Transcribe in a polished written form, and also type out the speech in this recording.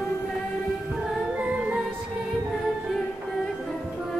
Pedig nem másképp nem.